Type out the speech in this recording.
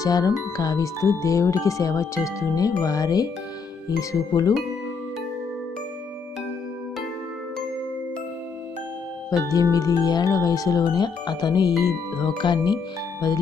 ప్రచారం కావిస్తూ దేవుడికి సేవ చేస్తూనే వారే ఈసోపులు. 18 ఏళ్ల వయసులోనే అతను ఈ లోకాన్ని.